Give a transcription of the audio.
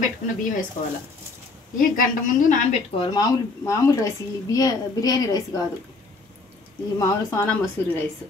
పెట్టుకున్న బియ్యం వేసుకోవాలి. ఈ గంట ముందు నానబెట్టుకోవాలి. మామూలు రైస్, ఈ బిర్యానీ రైస్ కాదు, ఈ మామూలు సోనా మసూరి రైస్.